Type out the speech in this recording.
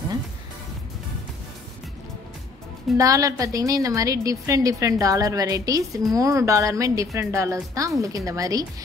Dollar பார்த்தீங்கன்னா இந்த மாதிரி different different dollar varieties, 3 டாலருமே different dollars தான் உங்களுக்கு இந்த மாதிரி.